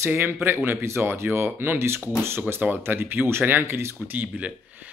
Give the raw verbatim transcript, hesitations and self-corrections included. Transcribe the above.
Sempre un episodio non discusso questa volta di più, cioè neanche discutibile.